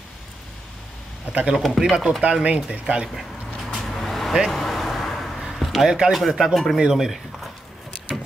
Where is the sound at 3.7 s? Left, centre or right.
Centre.